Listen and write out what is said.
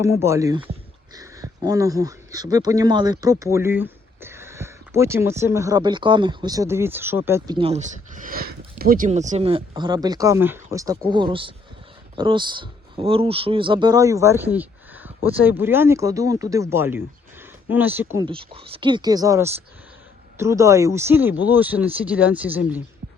Балію. Оного, щоб ви понімали, прополюю. Потім оцими грабельками, ось дивіться, що опять піднялося. Потім оцими грабельками ось такого розворушую, забираю верхній оцей бур'ян і кладу вон туди в балію. Ну, на секундочку, скільки зараз труда і усилий було ось на цій ділянці землі.